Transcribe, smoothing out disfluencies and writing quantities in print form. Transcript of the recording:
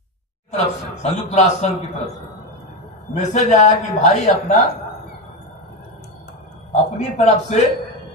तरफ से, संयुक्त राष्ट्र संघ की तरफ से मैसेज आया कि भाई अपनी तरफ से।